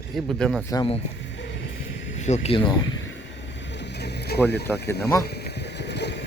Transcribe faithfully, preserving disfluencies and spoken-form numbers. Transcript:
І буде на цьому все кіно. Колі так і нема.